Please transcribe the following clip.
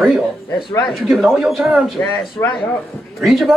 Real. That's right. That you're giving all your time to. That's right. Read your Bible.